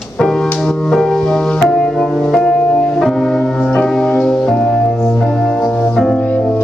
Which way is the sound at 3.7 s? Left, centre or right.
Centre.